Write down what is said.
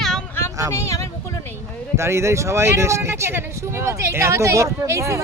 আম তো নেই, আমের মুকুলও নেই। দাঁড়িয়ে দাঁড়িয়ে সবাই রেস্ট নিচ্ছে। সুমি বলছে এইটা এত হয়তো এই।